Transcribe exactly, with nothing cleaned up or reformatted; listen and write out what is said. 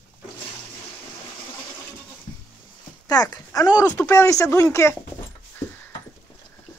Так, ану розступилися, дуньки.